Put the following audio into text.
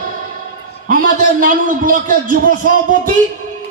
আমাদের নানুর ব্লকের যুব সভাপতি।